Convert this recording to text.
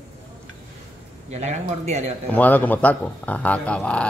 Ya la gran mordida le Como ando como taco. Ajá, cabal.